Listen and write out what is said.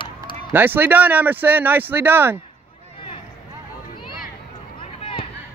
Nicely done, Emerson. Nicely done.